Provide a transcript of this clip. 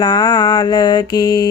લાલ કી.